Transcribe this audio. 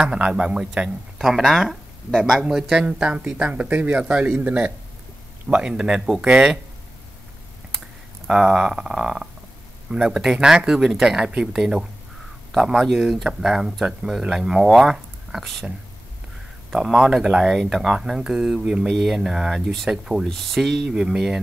មិនឲ្យបើកមើលចេញធម្មតាដែលបើកមើលចេញតាមទីតាំងប្រទេសវាអាស្រ័យលើអ៊ីនធឺណិតបើអ៊ីនធឺណិតពួកគេនៅប្រទេសណាគឺវានឹងចេញ IP ប្រទេសនោះ។តបមកយើងចាប់ដើមចុចមើលកន្លែង more action តបមកនៅកន្លែងទាំងអស់ហ្នឹងគឺវាមាន usage policy វាមាន។